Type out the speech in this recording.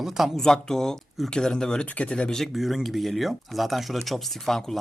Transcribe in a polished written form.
Tam Uzak Doğu ülkelerinde böyle tüketilebilecek bir ürün gibi geliyor. Zaten şurada chopstick falan kullanmışlar.